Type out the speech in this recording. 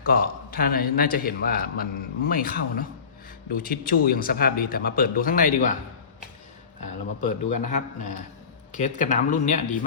ก็ถ้าน่าจะเห็นว่ามันไม่เข้าเนาะ ดูทิชชู่ยังสภาพดีแต่มาเปิดดูข้างในดีกว่า เรามาเปิดดูกันนะครับนะเคสกันน้ำรุ่นเนี้ยดี